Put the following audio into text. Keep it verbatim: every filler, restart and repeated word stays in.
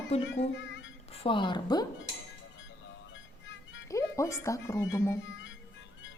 Капельку фарби. І ось так робимо.